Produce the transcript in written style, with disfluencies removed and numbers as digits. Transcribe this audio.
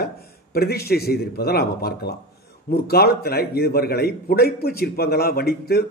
பிரதிஷ்டை செய்திருப்பதை நாம் பார்க்கலாம். முற்காலத்தில் இவர்களை புடைப்பு சிற்பங்களாக வடித்து